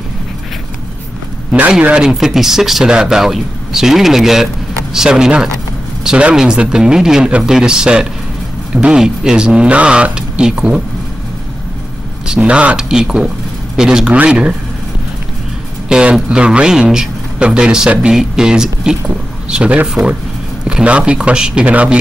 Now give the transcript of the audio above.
Now you're adding 56 to that value, so you're going to get 79. So that means that the median of data set B is not equal. It's not equal. It is greater, and the range of data set B is equal. So therefore, it cannot be.